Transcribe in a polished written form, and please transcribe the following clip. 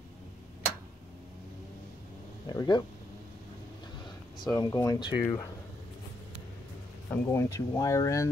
There we go. So I'm going to wire in